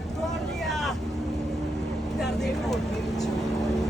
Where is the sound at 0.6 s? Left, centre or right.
Centre.